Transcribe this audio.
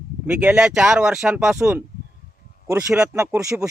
मी गेल्या 4 वर्षांपासून कृषीरत्न कृषीभूषण.